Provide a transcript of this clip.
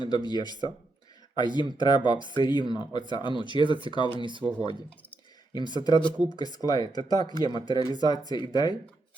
Не доб'єшся, а їм треба все рівно оця, а ну, чи є зацікавленість в угоді. Їм все треба докупки склеїти. Так, є матеріалізація ідей.